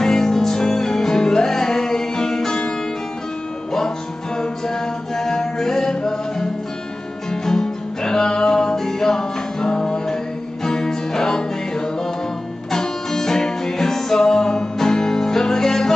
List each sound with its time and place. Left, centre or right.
0.0 s music: centre
4.4 s music: centre